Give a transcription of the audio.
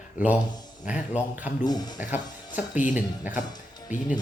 ลองนะลองทำดูนะครับ สักปีหนึ่งนะครับ ปีหนึ่ง